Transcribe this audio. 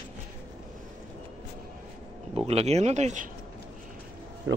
भूख लगी है ना तेज?